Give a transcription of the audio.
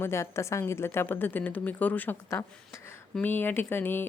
आत्ता सांगितलं त्या पद्धतीने तुम्ही करू शकता. मी या ठिकाणी.